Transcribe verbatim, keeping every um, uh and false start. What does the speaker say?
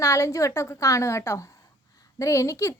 നാലഞ്ച് വട്ടമൊക്കെ കാണുക കേട്ടോ. അന്നേരം എനിക്ക്.